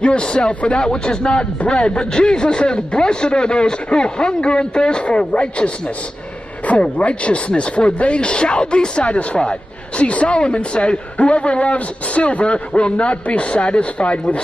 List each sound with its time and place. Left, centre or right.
0.0 s speech: left
6.7 s speech: left